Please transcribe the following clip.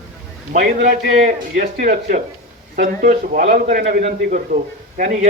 महिंद्राचे यष्टीरक्षक संतोष वालावलकर यांना विनंती करतो, त्यांनी.